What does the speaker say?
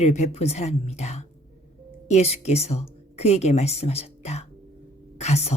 베푼 사람입니다. 예수께서 그에게 말씀하셨다. 가서.